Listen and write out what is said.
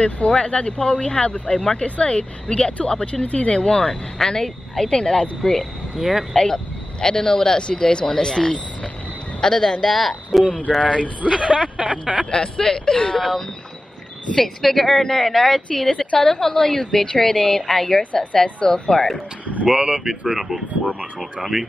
With Forex, that's the power we have with a MarketsLive. We get two opportunities in one, and I think that that's great. Yep. I don't know what else you guys want to see. Other than that, boom, guys. That's it. Six-figure earner in our team. Tell them how long you've been trading and your success so far. Well, I've been trading about 4 months now, Tammy.